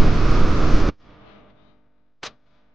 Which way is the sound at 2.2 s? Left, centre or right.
Centre.